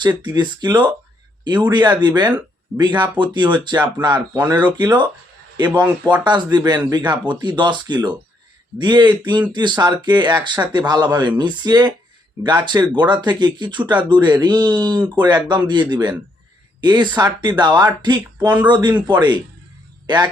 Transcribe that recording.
30 kilo, urea দিবেন বিঘা প্রতি হচ্ছে আপনার 15 কিলো এবং পটাশ দিবেন বিঘা প্রতি 10 কিলো। দিয়ে এই তিনটি সারকে একসাথে ভালোভাবে মিশিয়ে গাছের গোড়া থেকে কিছুটা দূরে রিং করে একদম দিয়ে দিবেন। এই সারটি দেওয়ার ঠিক 15 দিন পরে।